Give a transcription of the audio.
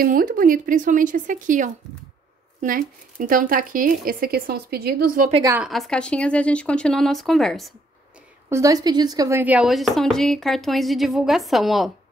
Muito bonito, principalmente esse aqui, ó, né? Então, tá aqui, esse aqui são os pedidos. Vou pegar as caixinhas e a gente continua a nossa conversa. Os dois pedidos que eu vou enviar hoje são de cartões de divulgação, ó.